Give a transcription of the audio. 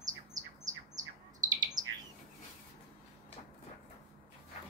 (no speech)